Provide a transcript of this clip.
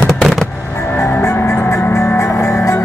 (no speech)